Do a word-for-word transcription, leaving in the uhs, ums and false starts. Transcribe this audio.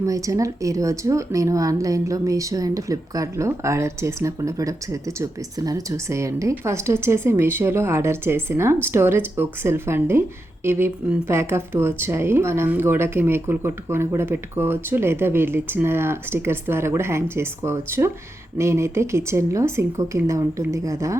My channel. ఈరోజు నేను ఆన్లైన్లో మీషో అండ్ ఫ్లిప్కార్ట్లో ఆర్డర్ చేసిన కొన్ని ప్రొడక్ట్స్ అయితే చూపిస్తున్నాను, చూసేయండి. ఫస్ట్ వచ్చేసి మీషోలో ఆర్డర్ చేసిన storage book shelf అండి. ఇవి pack of two వచ్చాయి. మనం గోడకి మేకులు కొట్టుకొని కూడా పెట్టుకోవచ్చు, లేదా వీళ్ళు ఇచ్చిన స్టిక్కర్స్ ద్వారా కూడా హ్యాంగ్ చేసుకోవచ్చు. నేనైతే కిచెన్లో సింకు కింద ఉంటుంది కదా.